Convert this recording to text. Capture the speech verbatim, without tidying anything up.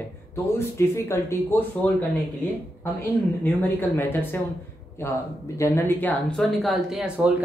तो उस डिफ़िकल्टी को सोल्व करने के लिए हम इन न्यूमेरिकल मेथड से उन जनरली क्या आंसर निकालते हैं या सोल्व।